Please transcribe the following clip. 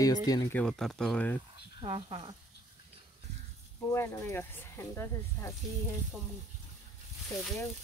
Ellos tienen que botar todo eso. Ajá. Bueno, amigos, entonces así es como se ve.